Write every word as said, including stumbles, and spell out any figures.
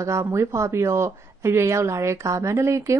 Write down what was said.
ကမွေးဖွားပြီးတော့ အရွယ်ရောက်လာတဲ့အခါ မန္တလေးကင်း